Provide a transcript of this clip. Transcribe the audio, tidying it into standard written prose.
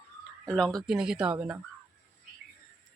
লঙ্কা কিনে খেতে হবে না।